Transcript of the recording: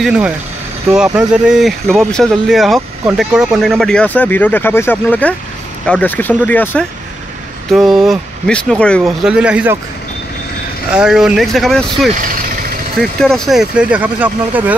Engine হয়। তো আপোনালোকে যদি ল'ব বিচাৰে, জল্দি আহক, কণ্টেক্ট কৰক। কণ্টেক্ট নাম্বাৰ দিয়া আছে, ভিডিঅ' দেখা পাইছে আপোনালোকে আৰু ডেছক্ৰিপশ্যনটো দিয়া আছে। তো মিছ নকৰিব, জল্দি জল্দি আহি যাওক। আৰু নেক্সট দেখা পাইছে চুইফ্ট। চুইফ্টত আছে, এইফালে দেখা পাইছে আপোনালোকে।